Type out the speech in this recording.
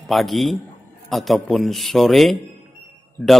Pagi ataupun sore.